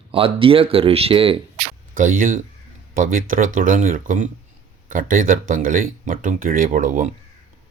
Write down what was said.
அத்ய கரிஷ்யே. கையில் பவித்திரத்துடன் இருக்கும் கட்டை தர்ப்பங்களை மட்டும் கீழே போடவும்.